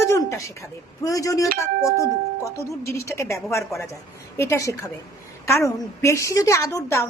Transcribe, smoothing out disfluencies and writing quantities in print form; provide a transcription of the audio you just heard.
প্রয়োজনটা শেখাবে, প্রয়োজনীয়তা কতদূর কতদূর জিনিসটাকে ব্যবহার করা যায় এটা শেখাবে। কারণ বেশি যদি আদর দাও।